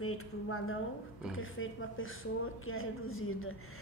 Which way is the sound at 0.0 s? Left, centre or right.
Left.